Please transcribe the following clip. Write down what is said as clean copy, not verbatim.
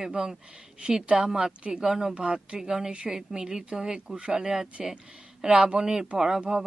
এবং সীতা মাতৃগণ ও ভ্রাতৃগণের সহিত মিলিত হয়ে কুশলে আছে। রাবণের পরাভব।